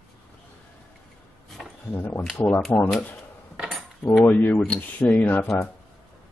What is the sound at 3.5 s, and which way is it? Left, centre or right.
Cutlery, centre.